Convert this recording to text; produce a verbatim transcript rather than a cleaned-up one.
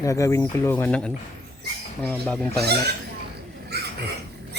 Gagawin kulungan ng ano, mga bagong panganak.